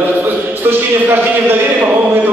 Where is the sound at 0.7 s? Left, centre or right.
Right.